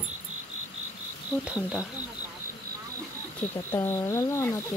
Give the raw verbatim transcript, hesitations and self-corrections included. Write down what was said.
Hút thằng đó chỉ cho tờ lo lo nó.